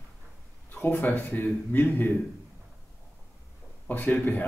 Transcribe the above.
Trofasthed, mildhed og selvbeherskelse.